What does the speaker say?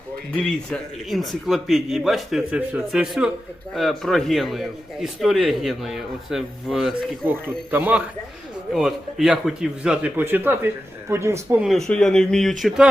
Дивіться, енциклопедії, бачите, це все. Це все про Геную. Історія Генуї. Оце в скількох тут томах. От, я хотів взяти почитати, потім вспомнив, що я не вмію читати.